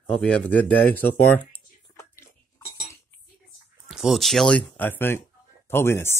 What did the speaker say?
Hope you have a good day so far. It's a little chilly, I think. Probably in the